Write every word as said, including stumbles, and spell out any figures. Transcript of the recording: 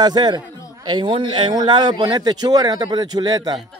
Hacer en un, en un lado ponete chugar y en otro ponete chuleta.